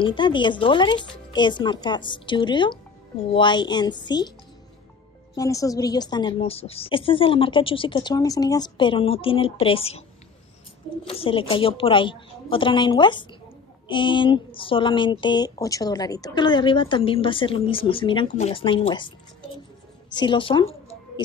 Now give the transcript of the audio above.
Bonita, $10. Es marca Studio YNC. Vean esos brillos tan hermosos. Esta es de la marca Juicy Couture, mis amigas, pero no tiene el precio. Se le cayó por ahí. Otra Nine West en solamente $8. Creo que lo de arriba también va a ser lo mismo. Se miran como las Nine West. Sí lo son. Y